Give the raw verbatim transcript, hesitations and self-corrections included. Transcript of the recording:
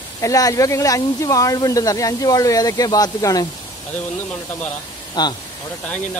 എല്ലാ അൽവൊക്കെ നിങ്ങൾ അഞ്ച് വാൾവ് ഉണ്ടെന്ന് പറഞ്ഞു. അഞ്ച് വാൾവ് ഏതൊക്കെ ഭാഗത്തേക്കാണ്? അത് ഒന്ന് മണ്ണട്ടമ്പാറ, ആ അവിടെ ടാങ്കിന്റെ.